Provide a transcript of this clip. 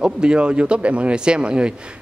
Up video YouTube để mọi người xem, mọi người.